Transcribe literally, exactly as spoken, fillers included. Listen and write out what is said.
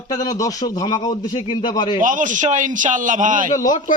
যেন দর্শক ধামাকা উদ্দেশ্যে কিনতে পারে। অবশ্যই ইনশাআল্লাহ ভাই। লট।